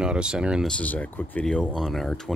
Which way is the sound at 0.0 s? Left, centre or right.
Centre.